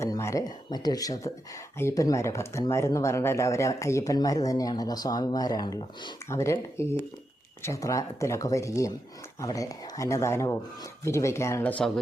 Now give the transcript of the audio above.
ഭക്തന്മാർ, മറ്റ് അയ്യപ്പന്മാർ, ഭക്തന്മാരെന്ന് പറഞ്ഞാൽ അവർ അയ്യപ്പന്മാർ തന്നെയാണല്ലോ, സ്വാമിമാരാണല്ലോ. അവർ ഈ ക്ഷേത്രത്തിലൊക്കെ വരികയും അവിടെ അന്നദാനവും വിരിവയ്ക്കാനുള്ള.